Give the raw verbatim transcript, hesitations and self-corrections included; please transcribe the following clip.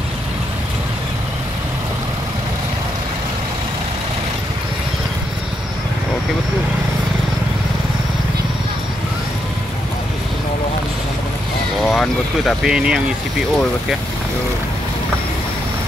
Oke bosku. Lohan bosku, tapi ini yang isi P O ya bosku ya. Yuk.